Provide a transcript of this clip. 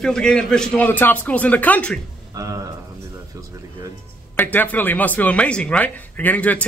Feel to gain admission to one of the top schools in the country? Alhamdulillah, it feels really good. It definitely must feel amazing, right? You're getting to attend.